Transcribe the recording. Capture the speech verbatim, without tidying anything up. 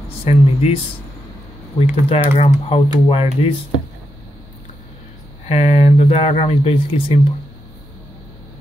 Send me this with the diagram how to wire this, and the diagram is basically simple.